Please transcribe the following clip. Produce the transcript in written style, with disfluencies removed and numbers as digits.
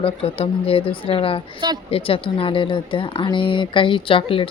Product होतं, म्हणजे दुसऱ्या याच्यातून आलेलं होतं आणि काही चॉकलेट.